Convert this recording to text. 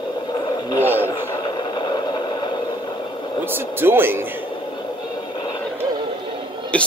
Whoa. What's it doing? It's